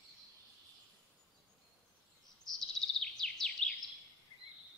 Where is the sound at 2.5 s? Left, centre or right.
Centre.